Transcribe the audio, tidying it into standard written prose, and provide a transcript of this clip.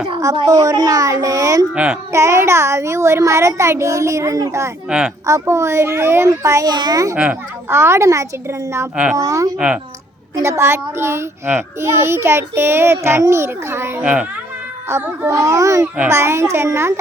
அப்போ ஒரு நாள் டயர்டாகி ஒரு மரத்தடியில் இருந்தார். அப்போ ஒரு பையன் ஆடு மேய்ச்சிட்டு இருந்தான். அப்போ இந்த பாட்டி கேட்டு தண்ணி இருக்கான். அப்போ பையன் சொன்னான்.